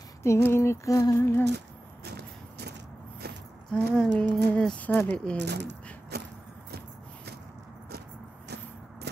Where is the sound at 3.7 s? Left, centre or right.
Centre.